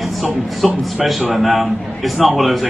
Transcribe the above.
Something special, and it's not what I was.